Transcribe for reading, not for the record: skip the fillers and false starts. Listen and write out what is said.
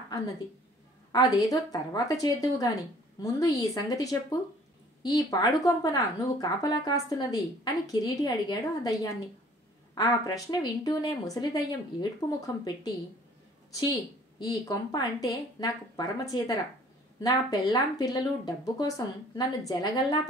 అన్నది. అదేదో తర్వాత చేద్దువు గాని ముందు ఈ సంగతి చెప్పు. ఈ పాడుకొంపన నువ్వు కాపలా కాస్తున్నది అని కిరీటి అడిగాడు ఆ దయ్యాన్ని. ఆ ప్రశ్న వింటూనే ముసలి దయ్యం ఏడ్పు ముఖం పెట్టి, ఛీ, ఈ కొంప అంటే నాకు పరమచేతర. నా పెళ్ళాం పిల్లలు డబ్బు కోసం నన్ను జలగల్లా.